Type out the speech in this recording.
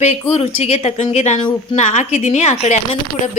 ಬೇಕು ರುಚಿಗೆ ತಕ್ಕಂಗೆ ನಾನು ಉಪ್ಪನ್ನ ಹಾಕಿದ್ದೀನಿ. ಆ ಕಡೆ ಅನ್ನನೂ ಕೂಡ.